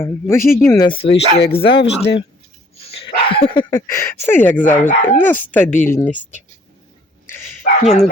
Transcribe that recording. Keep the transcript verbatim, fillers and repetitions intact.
Вихідні в нас вийшли, як завжди. Все як завжди. У нас стабільність. Ні, ну.